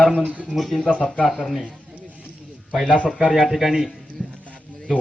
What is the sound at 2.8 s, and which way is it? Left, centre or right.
Speech, right.